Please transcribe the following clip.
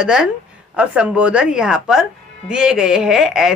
और संबोधन यहाँ पर दिए गए हैं।